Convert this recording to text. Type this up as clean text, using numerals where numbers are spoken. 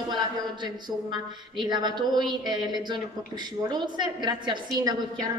Dopo la pioggia, insomma, i lavatoi e le zone un po' più scivolose. Grazie al sindaco che chiaramente.